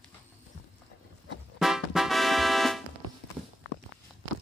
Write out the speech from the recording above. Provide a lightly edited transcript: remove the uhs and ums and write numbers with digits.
(no speech)